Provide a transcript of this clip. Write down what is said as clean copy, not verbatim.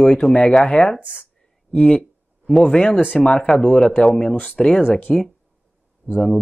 8 MHz e movendo esse marcador até o menos 3 aqui, usando o